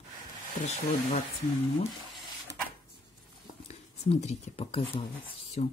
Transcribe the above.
Прошло 20 минут. Смотрите, показалось все.